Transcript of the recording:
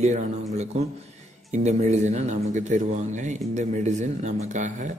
ஆனவங்களுக்கும் இந்த மெடிசனை நமக்கு தருவாங்க. இந்த மெடிசன் நமக்காக.